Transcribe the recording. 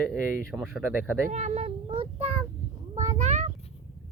এই সমস্যাটা দেখা দেয়।